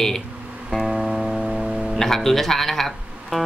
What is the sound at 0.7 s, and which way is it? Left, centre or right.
Music, centre.